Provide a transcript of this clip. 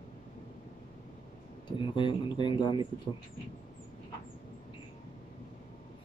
Ano kayang gamit ito?